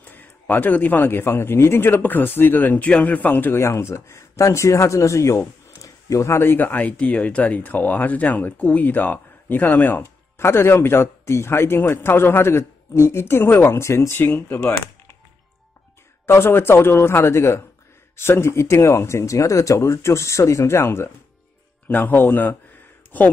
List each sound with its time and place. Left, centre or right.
0.0 s a man's voice: left
5.8 s a sound: left
6.3 s speech: left
10.0 s speech: left
14.2 s a man's voice: left
16.3 s a man's voice: left
21.8 s a man's voice: left